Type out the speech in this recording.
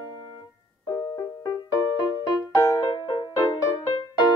(no speech)